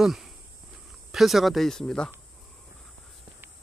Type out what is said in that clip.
폐쇄가 되어 있습니다.